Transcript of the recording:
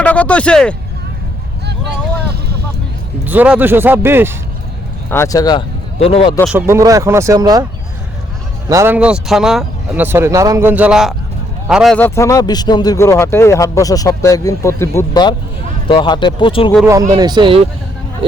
এটা কত হয়েছে? জোড়া 226। আচ্ছা গা, ধন্যবাদ। দর্শক বন্ধুরা, এখন আছি আমরা নারায়ণগঞ্জ থানা, না সরি, নারায়ণগঞ্জ জেলা 2500 থানা বিশনন্দীর গরু হাটে। এই হাট বসে সপ্তাহে একদিন প্রতি বুধবার। তো হাটে প্রচুর গরু আমদানি হয়েছে।